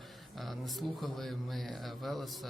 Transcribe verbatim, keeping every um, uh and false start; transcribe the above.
Е, Не слухали ми е, Велеса.